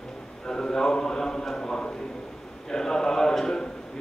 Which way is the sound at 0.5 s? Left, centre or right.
Centre.